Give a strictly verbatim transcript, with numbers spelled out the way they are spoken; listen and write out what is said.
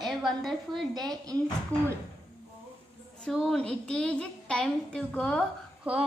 A wonderful day in school. Soon it is time to go home.